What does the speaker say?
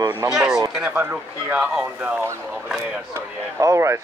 number? Yes, you can have a look here over there. So yeah. All right.